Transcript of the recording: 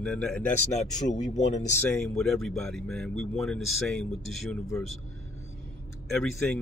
And that's not true. We one and the same with everybody, man. We one and the same with this universe. Everything.